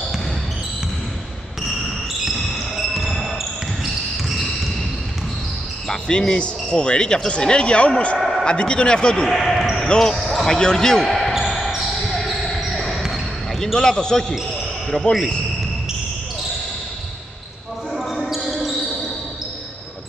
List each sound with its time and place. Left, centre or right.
2.2 s basketball bounce: centre
5.9 s speech: centre
8.2 s a sound: centre
8.5 s speech: left
9.3 s basketball bounce: centre
9.8 s speech: centre
11.1 s basketball bounce: centre
13.7 s speech: centre
17.9 s basketball bounce: centre